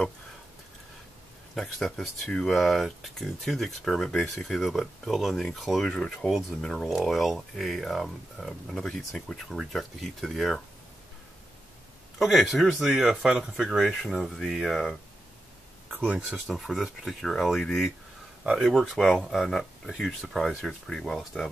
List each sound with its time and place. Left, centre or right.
1.5 s speech: centre
5.9 s speech: centre
6.2 s speech: centre
9.6 s speech: centre
12.2 s speech: centre
14.0 s speech: centre
16.0 s speech: centre
16.3 s speech: centre